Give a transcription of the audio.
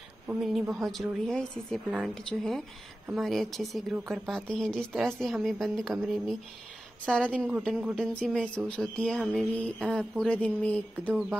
वो मिलनी बहुत ज़रूरी है। इसी से प्लांट जो है हमारे अच्छे से ग्रो कर पाते हैं। जिस तरह से हमें बंद कमरे में सारा दिन घुटन घुटन सी महसूस होती है, हमें भी पूरे दिन में एक दो बार।